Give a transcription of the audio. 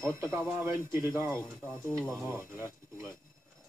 Ottakaa vaan venttiilit auki. Antaa tulla vaan. Se lähti tulee.